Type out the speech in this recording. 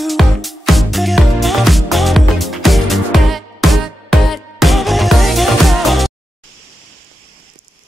(no speech)